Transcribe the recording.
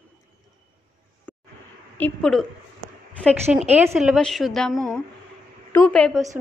ఇప్పుడు section A syllabus చూద్దాము. 2 papers.